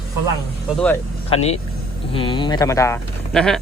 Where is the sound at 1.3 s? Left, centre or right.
Centre.